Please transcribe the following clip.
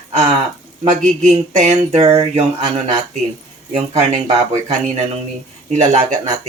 Magiging tender yung ano natin, yung karneng baboy kanina nung nilalaga natin.